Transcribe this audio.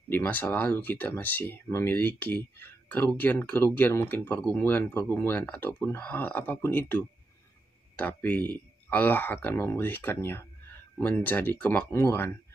Di masa lalu kita masih memiliki kerugian-kerugian, mungkin pergumulan-pergumulan ataupun hal apapun itu. Tapi Allah akan memulihkannya menjadi kemakmuran.